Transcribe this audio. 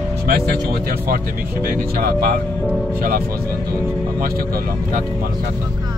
Și mai este aici un hotel foarte mic și verde, cel parc, și ăla a fost vândut. Acum știu că l-am lucrat, cum am lucrat.